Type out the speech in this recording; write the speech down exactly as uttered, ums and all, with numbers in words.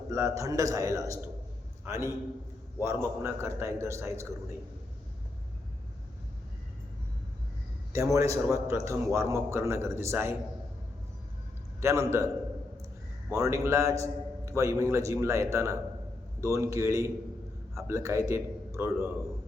आपला थंड झालेला असतो आणि वॉर्मअप न करता एक्झरसाईज करू नये. त्यामुळे सर्वात प्रथम वॉर्मअप करणं गरजेचं आहे. त्यानंतर मॉर्निंगलाच किंवा इव्हिनिंगला जिमला येताना दोन केळी, आपलं काय ते प्रो.